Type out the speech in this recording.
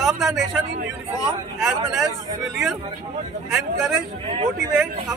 Serve the nation in uniform as well as civilian, encourage, motivate.